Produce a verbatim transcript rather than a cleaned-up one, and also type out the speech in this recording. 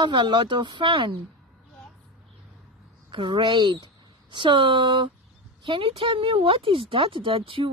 Have a lot of fun? Yes. Great. So, can you tell me what is that that you